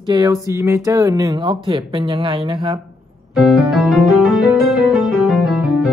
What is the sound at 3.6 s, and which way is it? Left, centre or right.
Music, centre.